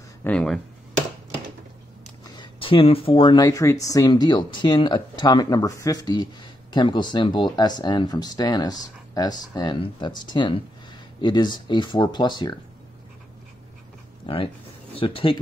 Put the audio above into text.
Anyway. Tin 4 nitrate, same deal. Tin, atomic number 50, chemical symbol SN from Stannous, SN, that's tin. It is a 4 plus here. All right, so take